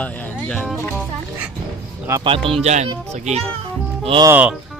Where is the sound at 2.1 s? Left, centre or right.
Right.